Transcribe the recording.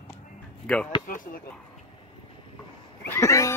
Go.